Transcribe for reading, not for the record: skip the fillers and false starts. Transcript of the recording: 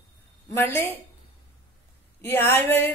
మళ్ళీ ఈ ఆయుర్వేదిక్.